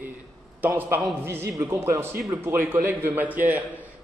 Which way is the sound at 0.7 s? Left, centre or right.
Right.